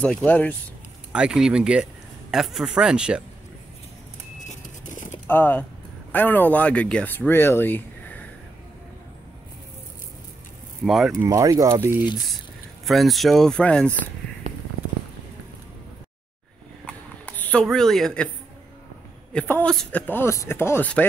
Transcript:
Like letters. I can even get F for friendship. I don't know a lot of good gifts, really. Mardi Gras beads, friends show friends. So really, if all is fails.